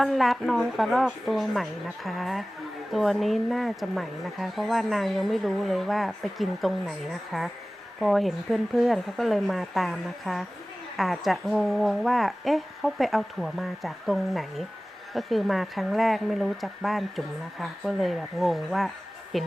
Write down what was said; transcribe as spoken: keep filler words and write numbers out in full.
ต้อนรับน้องกระรอกตัวใหม่นะคะ ตัวนี้น่าจะใหม่นะคะ เพราะว่านางยังไม่รู้เลยว่าไปกินตรงไหนนะคะ พอเห็นเพื่อนๆเขาก็เลยมาตามนะคะ อาจจะงงๆว่า เอ๊ะ เขาไปเอาถั่วมาจากตรงไหน ก็คือมาครั้งแรกไม่รู้จักบ้านจุ๋มนะคะ ก็เลยแบบงงว่าเห็น